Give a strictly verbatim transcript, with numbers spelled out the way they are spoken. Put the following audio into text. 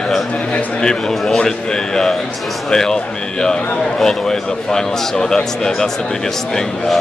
Uh, people who voted, they uh, they helped me uh, all the way to the finals. So that's the that's the biggest thing. Uh,